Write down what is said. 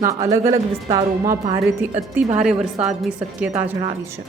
અલગ અલગ વિસ્તારોમાં ભારેથી અતિભારે વરસાદની શક્યતા જણાવી છે.